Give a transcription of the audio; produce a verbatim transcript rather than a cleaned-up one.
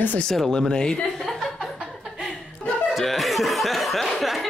Yes, I said eliminate.